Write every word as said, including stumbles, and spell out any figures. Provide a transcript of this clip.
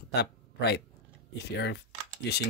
Tap right if you are using.